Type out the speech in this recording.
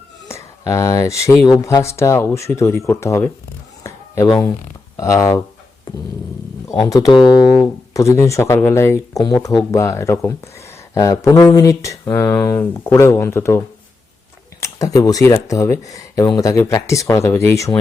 সেই অভ্যাসটা অবশ্যই তৈরি করতে হবে এবং অন্তত প্রতিদিন সকালবেলায় কোমোট হোক বা এরকম 15 মিনিট করেও অন্তত তাকে বসিয়ে রাখতে হবে এবং তাকে প্র্যাকটিস করাতে হবে যে এই সময়।